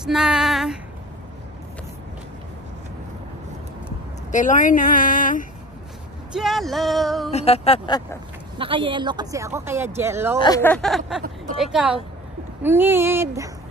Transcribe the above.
Na. Kay Lorna. Jello! Naka-yellow kasi ako, kaya jello. Ikaw. Ngid.